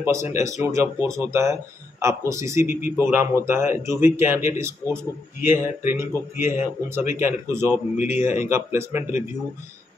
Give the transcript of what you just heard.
Percent assured job course होता है। आपको CCBP programme होता है। जो भी कैंडिडेट इस कोर्स को किए हैं, ट्रेनिंग को किए हैं, उन सभी कैंडिडेट को जॉब मिली है। इनका प्लेसमेंट रिव्यू।